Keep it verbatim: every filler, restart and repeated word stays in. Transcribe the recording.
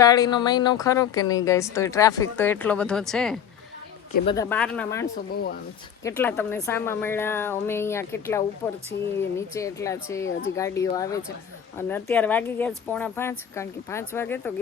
દિવાળીનો મહિનો ખરો કે નહીં ગાઈસ, તો ટ્રાફિક તો એટલો બધો છે કે બધા બહારના માણસો બહુ આવે છે. કેટલા તમને સામા મળ્યા, અમે અહીંયા કેટલા ઉપર છીએ, નીચે એટલા છે, હજી ગાડીઓ આવે છે. અને અત્યારે વાગી ગયા છે પોણા પાંચ, કારણ કે પાંચ વાગે તો.